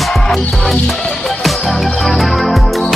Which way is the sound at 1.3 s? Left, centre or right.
Centre.